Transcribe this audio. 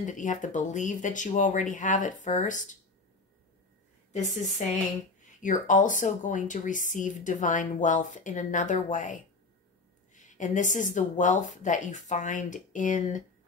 That you have to believe that you already have it first. This is saying you're also going to receive divine wealth in another way. And this is the wealth that you find in